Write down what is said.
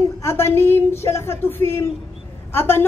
הבנים של החטופים, הבנות.